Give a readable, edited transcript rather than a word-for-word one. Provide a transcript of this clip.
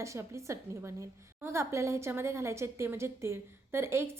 अशी आपली चटणी बनेल. मग आपल्याला ह्याच्यामध्ये घालायचे ते म्हणजे तीळ. तर एक